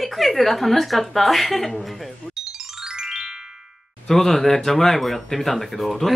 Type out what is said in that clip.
クイズが楽しかった。ということでね、ジャムライブをやってみたんだけど、どうだっ